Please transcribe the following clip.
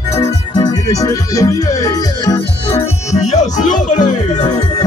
Él es el que vive. Y a su nombre.